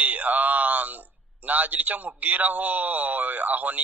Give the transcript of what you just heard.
Nagira icyo nkubwiraho aho ni.